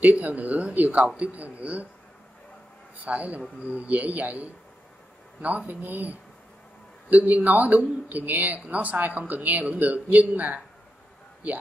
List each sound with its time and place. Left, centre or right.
0.0 s speech: right
3.0 s speech: right